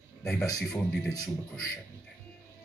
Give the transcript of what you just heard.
Dai bassifondi del subcosciente.